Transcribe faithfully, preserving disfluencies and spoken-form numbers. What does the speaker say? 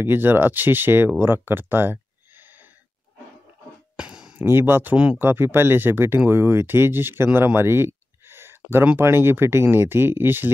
Geyser अच्छी से work करता है। ये बाथरूम काफ़ी पहले से फिटिंग हुई हुई थी, जिसके अंदर हमारी गर्म पानी की फिटिंग नहीं थी, इसलिए।